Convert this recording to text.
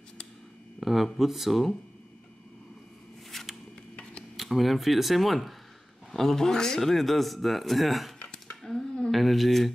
Butsu. I mean, I'm the same one on the box. Really? I think it does that. Yeah. Oh. Energy.